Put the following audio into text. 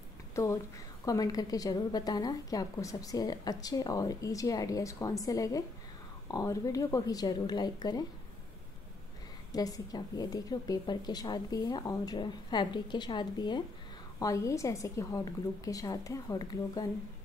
तो कमेंट करके ज़रूर बताना कि आपको सबसे अच्छे और इजी आइडियाज़ कौन से लगे, और वीडियो को भी ज़रूर लाइक करें। जैसे कि आप ये देख रहे हो, पेपर के साथ भी है और फैब्रिक के साथ भी है, और ये जैसे कि हॉट ग्लू के साथ है, hot glue gun.